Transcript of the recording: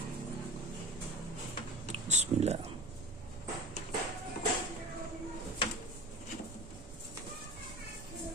Bismillah.